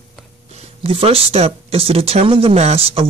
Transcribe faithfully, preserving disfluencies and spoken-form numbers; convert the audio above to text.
The first step is to determine the mass of